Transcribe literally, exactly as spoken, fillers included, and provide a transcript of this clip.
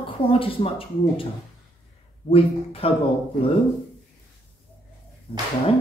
Quite as much water with cobalt blue. Okay.